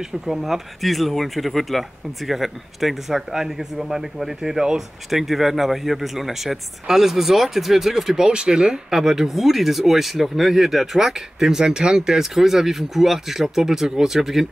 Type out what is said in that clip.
Ich bekommen habe, Diesel holen für die Rüttler und Zigaretten. Ich denke, das sagt einiges über meine Qualität aus. Ich denke, die werden aber hier ein bisschen unterschätzt. Alles besorgt, jetzt wieder zurück auf die Baustelle. Aber der Rudi, das Arschloch, ne, hier der Truck, dem sein Tank, der ist größer wie vom Q8, ich glaube doppelt so groß. Ich glaube, die gehen